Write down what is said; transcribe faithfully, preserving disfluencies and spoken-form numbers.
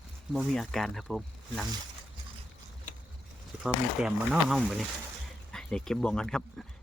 บ่มีอาการครับผมหลัง สิพอมีแต้มบ่เนาะเฮามื้อนี้ เดี๋ยวเก็บบ่วงกันครับ